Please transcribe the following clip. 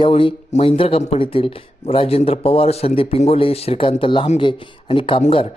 यावेळी महिंद्रा कंपनीतील राजेंद्र पवार, संदीप इंगोले, श्रीकांत लहामगे आणि कामगार.